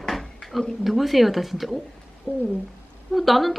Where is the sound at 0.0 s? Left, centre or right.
Centre.